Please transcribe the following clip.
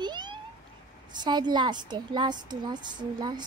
शायद लास्ट है, last last last.